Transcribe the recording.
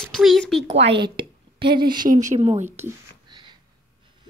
Please be quiet. फिर Shem Shem होएगी।